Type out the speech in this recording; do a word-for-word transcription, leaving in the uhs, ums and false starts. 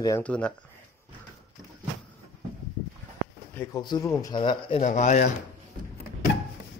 Veng tuna pheikhawk chu room hrana en a ngai a.